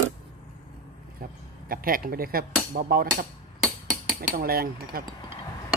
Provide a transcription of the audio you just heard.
ครับกระแทกลงไปเลยครับเบาๆนะครับ ไม่ต้องแรงนะครับ